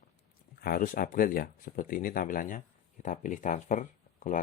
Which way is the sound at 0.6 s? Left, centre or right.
Left.